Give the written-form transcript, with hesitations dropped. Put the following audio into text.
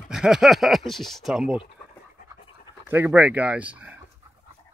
She stumbled. Take a break, guys.